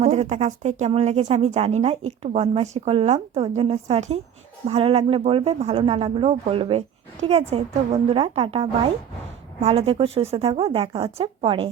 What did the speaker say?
তোমাদের কাছ থেকে কেমন লেগেছে আমি জানি না, একটু বদমাশি করলাম তো ওর জন্য সরি। ভালো লাগলে বলবে, ভালো না লাগলেও বলবে, ঠিক আছে? তো বন্ধুরা টাটা বাই, ভালো থেকো, সুস্থ থাকো, দেখা হচ্ছে পরে।